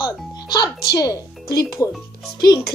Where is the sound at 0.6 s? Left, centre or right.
Left.